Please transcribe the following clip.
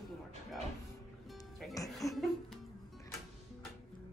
More to go. It's right here.